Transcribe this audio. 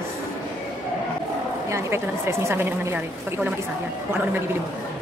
Yan, epekto ng stress. Minsan ganyan ang nangyayari. Pag ikaw lang mag-isa, yan. Kung ano-ano nabibili mo.